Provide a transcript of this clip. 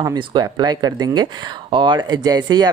हम इसको अप्लाई कर देंगे। और जैसे ही आप